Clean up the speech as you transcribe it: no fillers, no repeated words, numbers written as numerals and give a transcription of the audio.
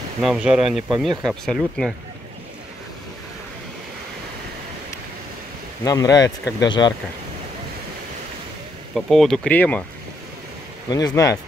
Нам жара не помеха абсолютно. Нам нравится, когда жарко. По поводу крема, ну не знаю, в